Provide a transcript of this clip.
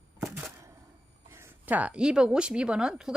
자, 252번은 두